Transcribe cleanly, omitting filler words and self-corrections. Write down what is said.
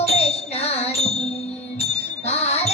Krishna.